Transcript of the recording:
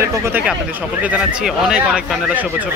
পক্ষ থেকে আপনাদের সকলকে জানাচ্ছি অনেক অনেক প্রাণের শুভেচ্ছা।